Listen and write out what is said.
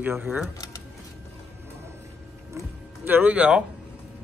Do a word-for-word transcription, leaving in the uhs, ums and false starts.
Go here. There we go.